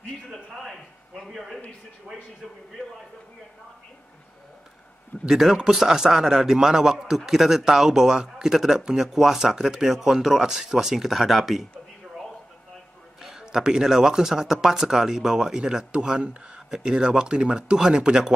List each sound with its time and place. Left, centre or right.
0.3 s a sound: centre
1.3 s speech: centre
5.2 s a man's voice: centre
13.2 s a man's voice: centre